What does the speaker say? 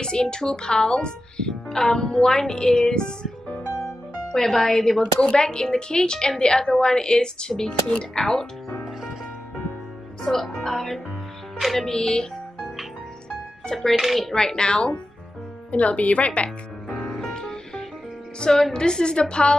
In two piles. One is whereby they will go back in the cage and the other one is to be cleaned out. So I'm gonna be separating it right now and I'll be right back. So this is the pile.